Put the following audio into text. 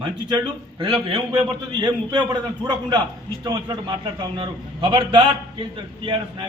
మంచి చెడు, ప్రజలకు ఏం ఉపయోగపడుతుంది, ఏం ఉపయోగపడుతుంది అని చూడకుండా ఇష్టం వచ్చినట్టు మాట్లాడుతూ ఉన్నారు. ఖబర్దార్ టీఆర్ఎస్.